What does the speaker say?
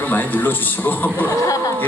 많이 눌러주시고.